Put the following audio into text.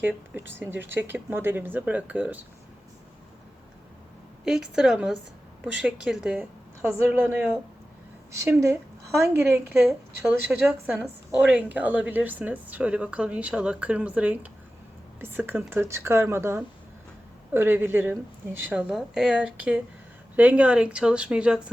3 zincir çekip modelimizi bırakıyoruz. İlk sıramız bu şekilde hazırlanıyor. Şimdi hangi renkle çalışacaksanız o rengi alabilirsiniz. Şöyle bakalım, inşallah kırmızı renk bir sıkıntı çıkarmadan örebilirim inşallah. Eğer ki rengarenk çalışmayacaksanız